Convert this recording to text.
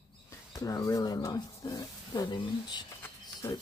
But I really like that image. So.